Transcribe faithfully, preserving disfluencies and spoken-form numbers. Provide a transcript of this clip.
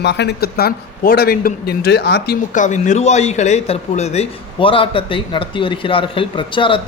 மகனுக்குத்தான் போட வேண்டும் என்று அதிமுகவின் நிர்வாகிகளே தற்பொழுது போராட்டத்தை நடத்தி வருகிறார்கள். பிரச்சாரத்தை.